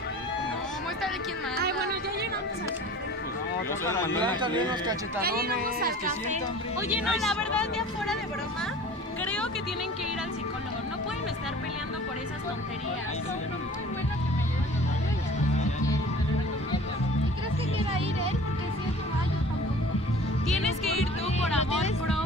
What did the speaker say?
No, muéstrale quién más. Ay, bueno, ya llegamos al café. No, yo soy el mandón aquí. Unos cachetadones, Ya llegamos al café. Oye, no, la verdad, ya fuera de broma, creo que tienen que ir al psicólogo. No pueden estar peleando por esas tonterías. Muy bueno que me lleven. ¿Y crees que quiera ir él? Porque si él no va, yo tampoco. Tienes que ir tú por amor propio.